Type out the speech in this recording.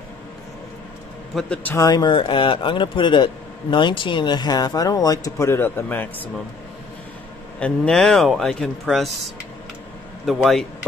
Put the timer at, I'm going to put it at 19 and a half. I don't like to put it at the maximum. And now I can press the white